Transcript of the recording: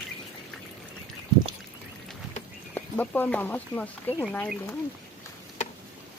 બપોરમાં મસ્ત મસ્ત કેવું નાઈ લે.